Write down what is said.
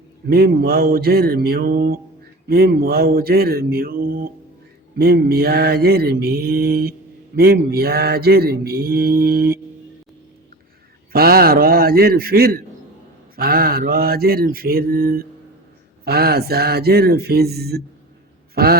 মিম wow জের mu, মিম wow জের mu, মিম ইয়া জের মি, মিম ইয়া জের মি। ফা রা জের ফির, ফা রা জের ফির, ফা সা জের ফিজ, ফা।